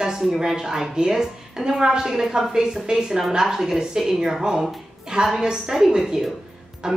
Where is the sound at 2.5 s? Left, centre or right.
Centre.